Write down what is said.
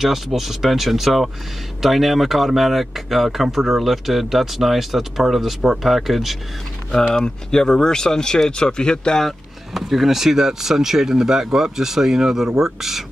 Adjustable suspension. So dynamic automatic comforter lifted. That's nice. That's part of the sport package. You have a rear sunshade, so if you hit that, you're going to see that sunshade in the back go up, just so you know that it works.